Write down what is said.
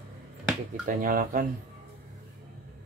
Oke, kita nyalakan.